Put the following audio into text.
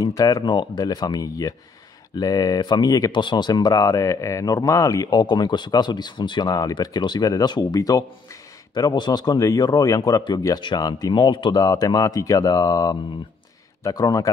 All'interno delle famiglie. Le famiglie che possono sembrare normali o, come in questo caso, disfunzionali, perché lo si vede da subito, però possono nascondere gli orrori ancora più agghiaccianti, molto da tematica da cronaca.